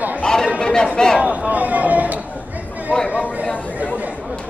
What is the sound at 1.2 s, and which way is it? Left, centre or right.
Speech, right.